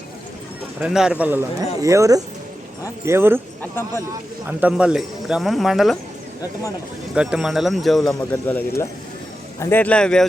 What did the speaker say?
రెండు ఆరు పళ్ళలోనే. ఏ ఊరు? ఏ ఊరు? అంతంపల్లి గ్రామం, మండలం గట్టు మండలం, జోగులాంబ గద్వాల జిల్లా. అంటే ఇట్లా?